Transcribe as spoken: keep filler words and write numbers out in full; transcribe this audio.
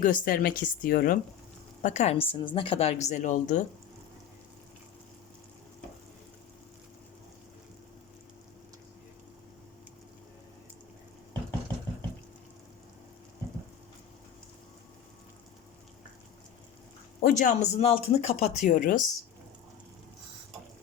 Göstermek istiyorum. Bakar mısınız ne kadar güzel oldu? Ocağımızın altını kapatıyoruz.